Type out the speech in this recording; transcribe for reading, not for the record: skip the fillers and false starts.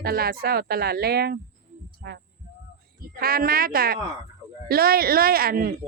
ตลาดเช้าตลาดแลงค่ะ ผ่านมากะ เลยอัน